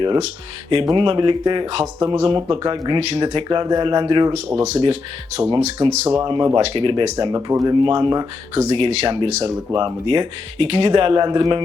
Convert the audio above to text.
Bununla birlikte hastamızı mutlaka gün içinde tekrar değerlendiriyoruz. Olası bir solunum sıkıntısı var mı, başka bir beslenme problemi var mı, hızlı gelişen bir sarılık var mı diye. İkinci değerlendirme.